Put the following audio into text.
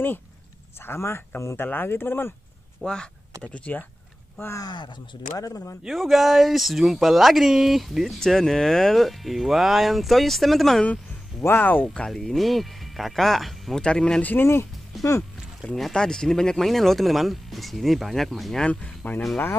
Ini sama, kamu muntah lagi teman-teman. Wah, kita cuci ya. Wah, langsung masuk di wadah teman-teman. Yo guys, jumpa lagi nih di channel Iwayan Toys teman-teman. Wow, kali ini kakak mau cari mainan di sini nih. Ternyata di sini banyak mainan loh teman-teman. Di sini banyak mainan, mainan laut.